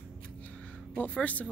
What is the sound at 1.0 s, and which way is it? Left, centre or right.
Speech, left.